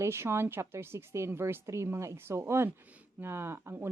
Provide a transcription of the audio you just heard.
Revelation chapter 16 verse 3, mga igsoon, nga ang.